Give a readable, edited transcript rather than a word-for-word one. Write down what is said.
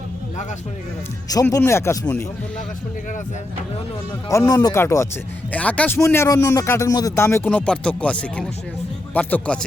আকাশমণি কাঠ আছে। সম্পূর্ণ আকাশমণি। সম্পূর্ণ আকাশমণি কাঠ আছে, অন্য অন্য অন্য অন্য কাঠও আছে। এই আকাশমণি আর অন্য অন্য কাঠের মধ্যে দামে কোনো পার্থক্য আছে কিনা? অবশ্যই আছে। পার্থক্য আছে।